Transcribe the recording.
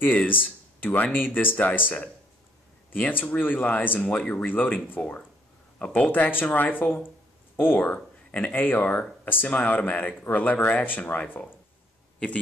Is, do I need this die set? The answer really lies in what you're reloading for. A bolt action rifle or an AR, a semi-automatic, or a lever action rifle. If the